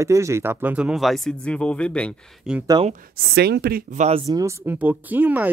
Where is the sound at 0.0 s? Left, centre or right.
Right.